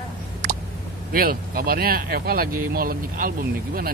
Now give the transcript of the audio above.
Will, kabarnya Eva lagi mau launching album nih, gimana?